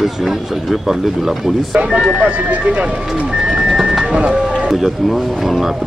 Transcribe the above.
Je vais parler de la police. Immédiatement, on a pris.